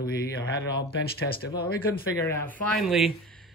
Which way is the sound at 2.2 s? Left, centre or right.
Centre.